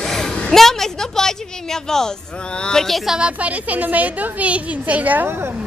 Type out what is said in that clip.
Não, mas não pode ver minha voz. Ah, porque só vai aparecer no meio do vídeo, entendeu?